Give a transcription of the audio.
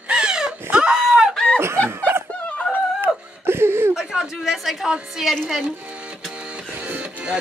I can't do this. I can't see anything.